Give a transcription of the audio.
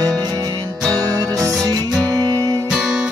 Into the sea.